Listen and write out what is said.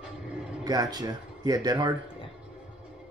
Gotcha. He had Dead Hard? Yeah.